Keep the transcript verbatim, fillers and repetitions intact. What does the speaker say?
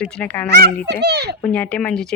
നെ കാണാൻ വേണ്ടിയിട്ട്. കുഞ്ഞാറ്റയും മഞ്ജു.